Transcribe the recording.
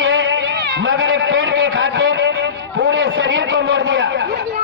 मगर एक पेड़ के खातिर पूरे शरीर को मोड़ दिया।